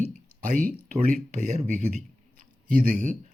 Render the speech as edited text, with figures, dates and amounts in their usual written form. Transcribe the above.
ஐ தொழிற்பெயர் விகுதி. இது.